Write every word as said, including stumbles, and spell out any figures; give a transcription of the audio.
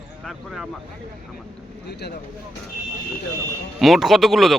তারপরে আমার আমারটা। মোট কতগুলো দোকান?